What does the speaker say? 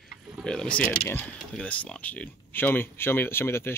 Okay, let me see it again. Look at this launch, dude. Show me, show me, show me the fish.